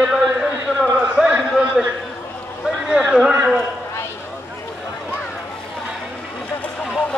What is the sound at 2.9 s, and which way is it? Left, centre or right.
Speech, centre.